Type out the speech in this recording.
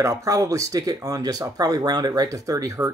But I'll probably stick it on just, I'll probably round it right to 30 hertz.